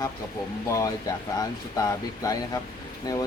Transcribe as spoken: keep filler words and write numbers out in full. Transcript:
ครับกับผมบอยจากร้านสตาร์บิ๊กไลท์นะครับในวัน